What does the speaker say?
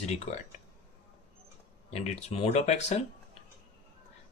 Required. And its mode of action,